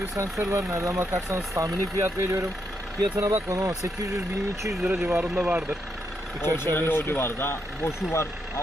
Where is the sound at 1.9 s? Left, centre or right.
Right.